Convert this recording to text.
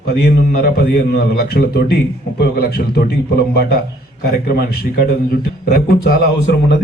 15.5 లక్షలతోటి 31 లక్షలతోటి పొలం బాట కార్యక్రమాన్ని శ్రీకారం చుట్టి రకు చాలా అవసరం ఉన్నది.